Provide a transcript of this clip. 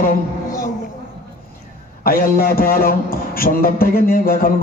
আয় আল্লাহ তাআলা, সন্ধ্যার থেকে নিয়ে এখন।